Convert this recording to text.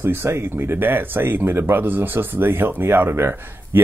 Saved me. The dad saved me. The brothers and sisters, they helped me out of there.